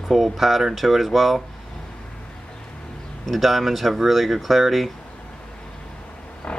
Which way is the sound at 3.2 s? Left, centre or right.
Centre.